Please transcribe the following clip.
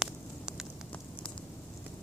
(no speech)